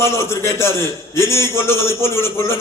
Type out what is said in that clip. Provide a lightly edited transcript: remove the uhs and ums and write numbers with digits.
ஒருத்தர் கேட்டாரு. எலியை கொல்லுவதை போல் இவனை கொல்ல.